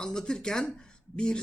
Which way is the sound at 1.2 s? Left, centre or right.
Centre.